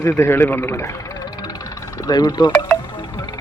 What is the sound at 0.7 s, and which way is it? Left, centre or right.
Speech, left.